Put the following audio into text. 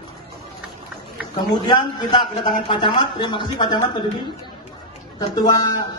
Kemudian kita kedatangan Pak Camat, terima kasih Pak Camat Pak Dudi. Ketua